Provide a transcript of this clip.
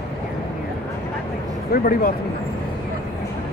कोई बड़ी बात नहीं है।